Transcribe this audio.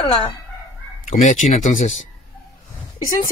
Comida china, entonces. ¿Es en